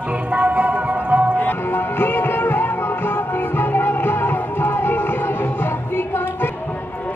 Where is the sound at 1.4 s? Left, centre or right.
Left.